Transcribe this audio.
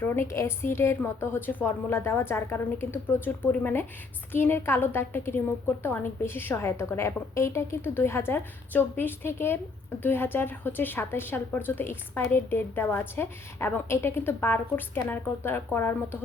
Hyaluronic অ্যাসিডের মতো হচ্ছে ফর্মুলা দেওয়া, যার কারণে কিন্তু প্রচুর পরিমাণে স্কিনের কালো দাগটাকে রিমুভ করতে অনেক বেশি সহায়তা করে। এবং এইটা কিন্তু 2024 থেকে 2027 সাল পর্যন্ত এক্সপায়ারি ডেট দেওয়া আছে এবং এটা কিন্তু বারকোড স্ক্যানার করার মতো।